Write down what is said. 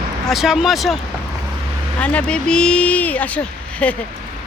আসো আম্মু, আসো। আনা বেবি, আসো।